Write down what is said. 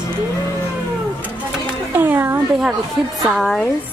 And they have a kid size.